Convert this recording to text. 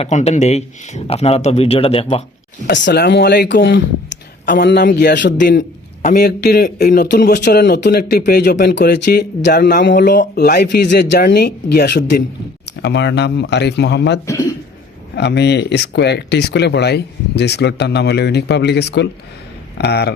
Content দেই, আপনারা তো ভিডিওটা দেখবা। আসসালামু আলাইকুম, আমার নাম গিয়াসউদ্দিন। আমি এই নতুন বছরে নতুন একটি পেজ ওপেন করেছি, যার নাম হলো life is a journey Giasuddin. আমার নাম আরিফ মোহাম্মদ। আমি একটি স্কুলে পড়াই, যে স্কুলটার নাম হলো unique public school. আর